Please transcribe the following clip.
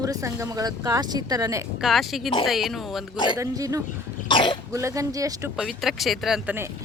ಮೂರು ಸಂಗಮಗಳ ಕಾಶಿ ಥರನೇ, ಕಾಶಿಗಿಂತ ಏನು ಒಂದು ಗುಲಗಂಜಿಯಷ್ಟು ಪವಿತ್ರ ಕ್ಷೇತ್ರ ಅಂತಲೇ.